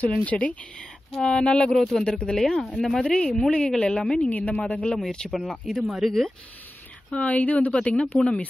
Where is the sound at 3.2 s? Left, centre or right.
Centre.